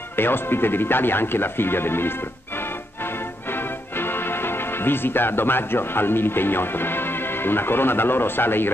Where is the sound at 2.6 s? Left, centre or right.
Left.